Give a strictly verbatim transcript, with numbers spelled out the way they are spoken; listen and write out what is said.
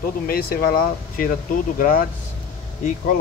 Todo mês você vai lá, tira tudo grátis e coloca.